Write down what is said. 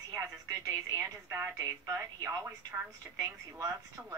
He has his good days and his bad days, but he always turns to things he loves to live.